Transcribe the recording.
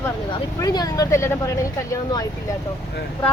പറഞ്ഞത്. അതിപ്പോഴും ഞാൻ നിങ്ങളുടെ എല്ലാവരും പറയണമെങ്കിൽ കല്യാണമൊന്നും ആയിട്ടില്ല കേട്ടോ.